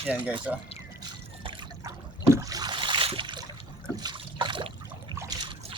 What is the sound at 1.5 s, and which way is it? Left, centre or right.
Trickle, centre.